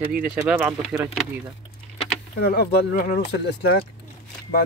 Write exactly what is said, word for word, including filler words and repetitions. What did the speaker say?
جديدة شباب على الضفيرة الجديدة. هنا الأفضل إنه نحن نوصل الأسلاك. بعد.